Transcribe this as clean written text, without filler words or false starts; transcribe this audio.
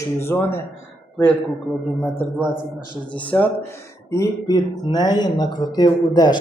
Зони. Плитку кладу 1,20 м на 60 і під неї накрутив УДшки.